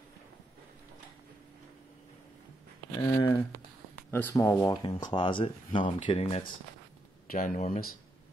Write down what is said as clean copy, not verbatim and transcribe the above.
And a small walk-in closet. No, I'm kidding. That's ginormous.